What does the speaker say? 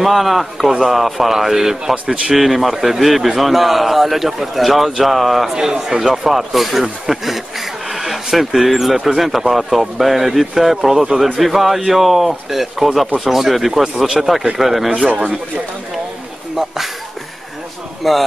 Settimana cosa farai? Pasticcini martedì, bisogna... No, l'ho già portato. Già, l'ho già fatto. Senti, il Presidente ha parlato bene di te, prodotto del vivaio, Sì. Cosa possiamo dire di questa società che crede nei giovani? Ma